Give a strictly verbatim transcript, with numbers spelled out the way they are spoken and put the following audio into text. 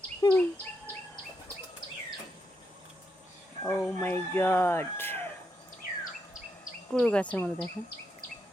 ও মাই god, পুরো গাছের মধ্যে দেখেন।